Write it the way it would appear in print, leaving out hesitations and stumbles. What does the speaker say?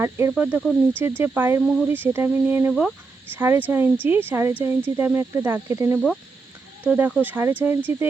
আর এরপর দেখো নিচের যে পায়ের মুহুরি সেটা আমি নিয়ে নেব 6.5 ইঞ্চি। 6.5 ইঞ্চিতে আমি একটা দাগ কেটে নেব। তো দেখো 6.5 ইঞ্চিতে।